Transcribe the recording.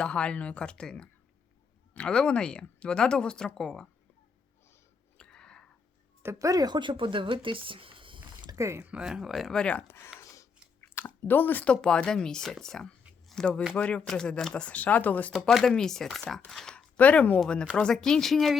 Загальної картини. Але вона є, вона довгострокова. Тепер я хочу подивитись такий варіант. До листопада місяця, до виборів президента США до листопада місяця. Перемовини про закінчення.